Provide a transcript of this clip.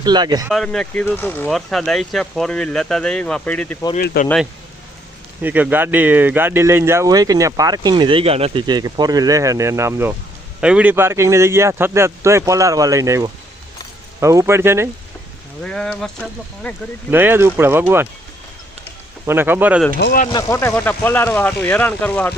લાગે. મેં કીધું તું કે વરસાદ આવી છે, ફોર વ્હીલ લેતા જઈએ. માં પડી હતી ફોર વ્હીલ તો નહીં. એ કે ગાડી ગાડી લઈને જવું હોય કે ત્યાં પાર્કિંગની જગ્યા નથી, કે ફોર વ્હીલ રહે ને એના. આમ જો એવડી પાર્કિંગની જગ્યા થતે તોય પલારવા લઈને આવ્યો. હવે ઉપર છે નહીં? હવે વરસાદમાં પાણી કરી. નહીં જ ઉપડે ભગવાન, મને ખબર જ હતી. સવારના ખોટા ખોટા પલારવા હાટું, હેરાન કરવા હાટું.